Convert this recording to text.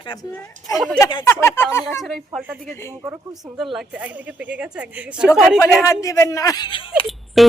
ওই পাম গাছের ওই ফলটার দিকে জুম করো, খুব সুন্দর লাগছে। একদিকে পেকে গেছে, একদিকে লোকের ফলে হাত দিবেন না।